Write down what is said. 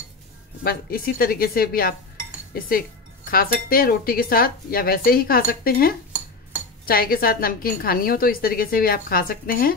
बस इसी तरीके से भी आप इसे खा सकते हैं रोटी के साथ, या वैसे ही खा सकते हैं। चाय के साथ नमकीन खानी हो तो इस तरीके से भी आप खा सकते हैं।